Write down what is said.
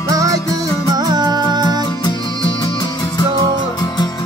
Like the mighty storm.